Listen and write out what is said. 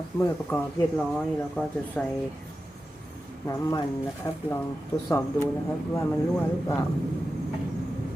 เมื่อประกอบเรียบร้อยเราก็จะใส่ น้ำมันนะครับ ลองทดสอบดูนะครับว่ามันรั่วหรือเปล่า